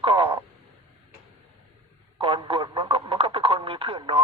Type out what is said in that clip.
ก็ ก่อนบวชมันก็เป็นคนมีเพื่อนน้อย